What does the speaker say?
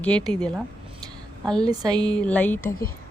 Gate ಇದೆಯಲ್ಲ, ಅಲ್ಲಿ ಲೈಟಾಗಿ.